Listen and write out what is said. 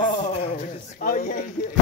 Oh yeah.